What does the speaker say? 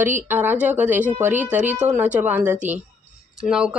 अराजक देशपरी तरी तो न च बांधती. नौका.